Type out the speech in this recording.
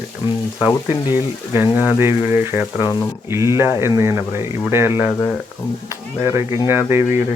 South ഇന്ത്യയിൽ ഗംഗാദേവിയുടെ ക്ഷേത്രമൊന്നും ഇല്ല എന്ന് തന്നെ പറയാം. ഇവിടെ അല്ലാതെ വേറെ ഗംഗാദേവിയുടെ.